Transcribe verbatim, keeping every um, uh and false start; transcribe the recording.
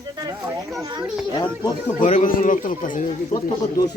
এখন প্রত্যক্ষ ঘরে রক্ত রক্ত আছে। প্রত্যক্ষদর্শী।